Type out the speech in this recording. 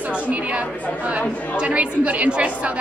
Social media, generate some good interest so that.